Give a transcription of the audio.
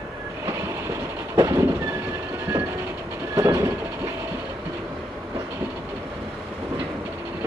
(no speech)